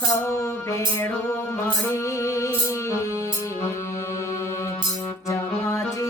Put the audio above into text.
સૌ ભેળું મળી ચમચી.